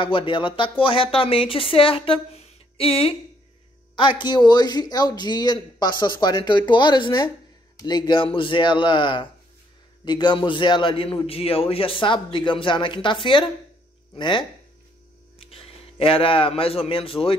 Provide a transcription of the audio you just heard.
Água dela tá corretamente certa. E aqui hoje é o dia, passou as 48 horas, né? Ligamos ela ali no dia, hoje é sábado, ligamos ela na quinta-feira, né? Era mais ou menos 8,